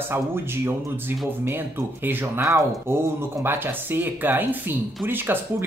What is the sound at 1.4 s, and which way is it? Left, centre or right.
Speech, right.